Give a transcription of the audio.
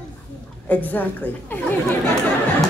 Exactly.